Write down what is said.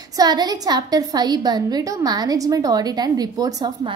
So ಅದರಲ್ಲಿ chapter 5 ಬಂದ್ಬಿಟ್ಟು management audit and reports of.